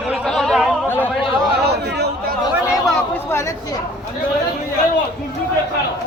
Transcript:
Office બહાર જ છે.